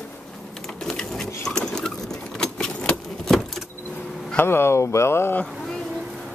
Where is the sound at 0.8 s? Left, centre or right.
Centre.